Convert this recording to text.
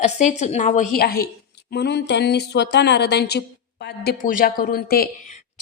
असेच नावही आहे. म्हणून त्यांनी स्वतः नारदांची पाद्यपूजा करून ते.